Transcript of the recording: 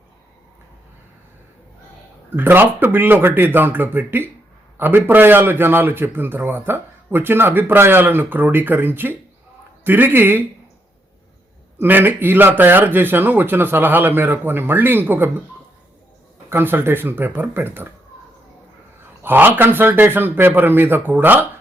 Draft bill ఒకటి దాంట్లో పెట్టి అభిప్రాయాలు జనాలు చెప్పిన తర్వాత వచ్చిన అభిప్రాయాలను క్రోడీకరించి తిరిగి నేను ఇలా తయారు చేశాను వచ్చిన సలహాల మేరకు అని మళ్ళీ ఇంకొక కన్సల్టేషన్ పేపర్ పెడతారు. ఆ కన్సల్టేషన్ పేపర్ మీద కూడా.